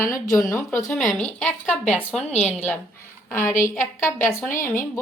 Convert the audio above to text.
বানানোর জন্য প্রথমে আমি 1 কাপ বেসন নিয়ে নিলাম। আর এই 1 কাপ বেসনেই আমি